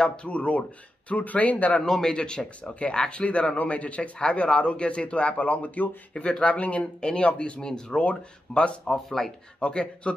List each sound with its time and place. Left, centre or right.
0.0 s a man's voice: centre
0.3 s speech: left
1.8 s a man's voice: centre; by 6.9 s left
7.0 s a man's voice: left
8.8 s speech: centre
9.6 s a man's voice: left